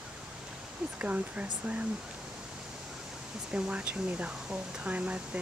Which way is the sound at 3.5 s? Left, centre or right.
Centre.